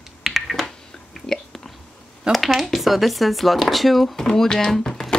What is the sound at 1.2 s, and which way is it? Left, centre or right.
Whispering, centre.